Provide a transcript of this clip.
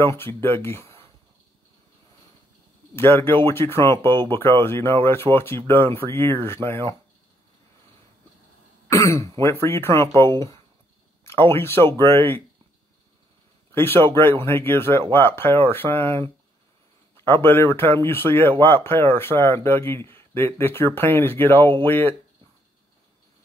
Don't you, Dougie? Got to go with your Trumpo because, you know, that's what you've done for years now. Went for your Trumpo. Oh, he's so great. He's so great when he gives that white power sign. I bet every time you see that white power sign, Dougie, that your panties get all wet.